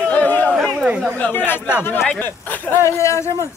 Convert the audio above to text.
Ya, sama.